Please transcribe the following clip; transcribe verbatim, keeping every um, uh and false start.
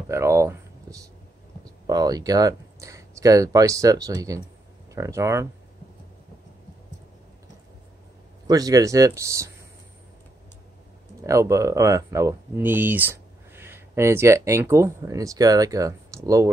At all. Just, just about all you got. He's got his bicep so he can turn his arm. Of course, he's got his hips, elbow, uh, elbow, knees, and he's got ankle, and he's got like a lower.